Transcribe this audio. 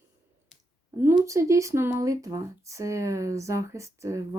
Ну, це дійсно молитва, це захист.